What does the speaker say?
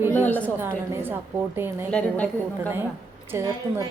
നല്ല സോഫ്റ്റ് കാണണേ, സപ്പോർട്ട് ചെയ്യണേ, കൂടെ കൂട്ടണേ, ചേർത്ത്.